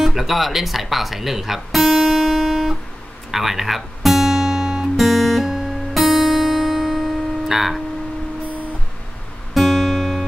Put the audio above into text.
แล้วก็เล่นสายเปล่าสายหนึ่งครับ เอาใหม่นะครับ